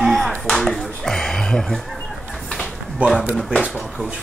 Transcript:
For 4 years. But I've been the baseball coach.